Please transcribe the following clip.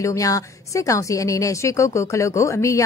လိုများ စစ်ကောင်စီအနေနဲ့ ရွှေကုတ်ကိုခလုတ်ကို အမိရ